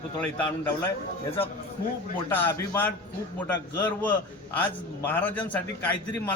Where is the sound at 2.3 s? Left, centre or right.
Centre.